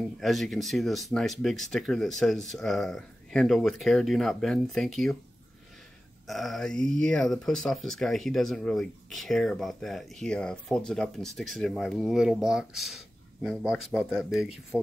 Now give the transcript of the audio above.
As you can see, this nice big sticker that says, handle with care, do not bend, thank you. Yeah, the post office guy, he doesn't really care about that. He folds it up and sticks it in my little box. You know, box about that big. He folds